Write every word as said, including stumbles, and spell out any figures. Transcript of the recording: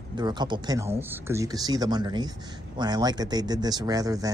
There were a couple pinholes because you could see them underneath. When I like that they did this rather than